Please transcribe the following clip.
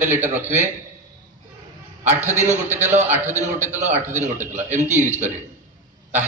Litre ରଖିବେ। 8 ଦିନ ଗୋଟେ ତେଲ, 8 ଦିନ ଗୋଟେ ତେଲ, 8 ଦିନ ଗୋଟେ ତେଲ, ଏମିତି ୟୁଜ୍ କରିବେ।